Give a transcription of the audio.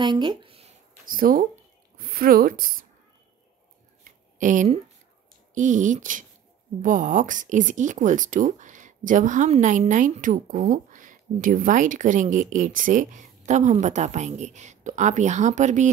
लगाएंगे। So fruits in each box is equals to, जब हम 992 को डिवाइड करेंगे 8 से तब हम बता पाएंगे। तो आप यहाँ पर भी।